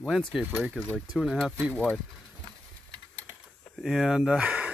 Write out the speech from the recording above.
Landscape rake is like 2.5 feet wide. And